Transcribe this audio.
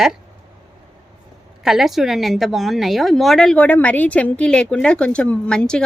Colours చూడండి ఎంత బాగున్నాయో. మోడల్ కూడా మరీ చెమ్కీ లేకుండా కొంచెం మంచిగా.